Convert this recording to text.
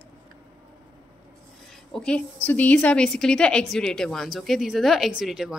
Okay, so these are basically the exudative ones. Okay, these are the exudative ones.